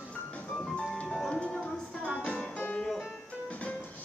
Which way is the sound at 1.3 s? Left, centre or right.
Centre.